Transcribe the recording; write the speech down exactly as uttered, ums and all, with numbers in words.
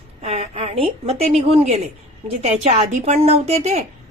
आणि मग ते निघून गेले. म्हणजे त्याच्या आधी पण नव्हते ते.